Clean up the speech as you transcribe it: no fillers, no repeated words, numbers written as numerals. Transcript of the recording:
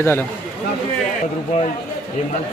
झालं. रुपये हे माल.